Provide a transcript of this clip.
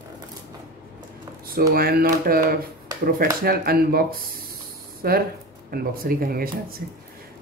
So I am not a professional unboxer, unboxer ही कहेंगे शायद से।